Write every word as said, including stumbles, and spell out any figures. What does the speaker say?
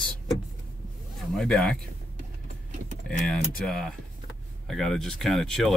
For my back, and uh, I gotta just kinda chill.